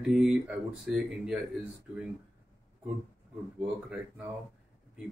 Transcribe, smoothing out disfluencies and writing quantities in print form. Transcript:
I would say India is doing good, good work right now.